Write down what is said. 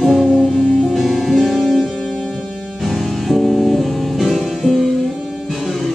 (no speech)